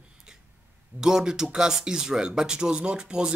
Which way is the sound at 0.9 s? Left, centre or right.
Centre.